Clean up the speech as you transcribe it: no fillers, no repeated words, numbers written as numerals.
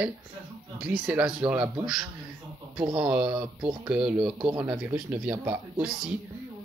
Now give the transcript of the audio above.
Glissez-la dans la bouche pour que le coronavirus ne vienne pas aussi.